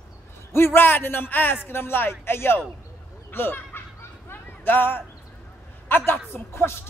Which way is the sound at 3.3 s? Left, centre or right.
Left.